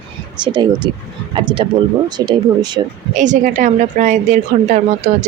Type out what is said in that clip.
সেটাই অতীত, আর যেটা বলবো সেটাই ভবিষ্যৎ। এই জায়গাটা আমরা প্রায় 1.5 ঘন্টার মতো।